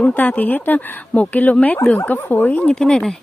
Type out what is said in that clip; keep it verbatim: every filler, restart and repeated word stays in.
Chúng ta thì hết một ki lô mét đường cấp phối như thế này này.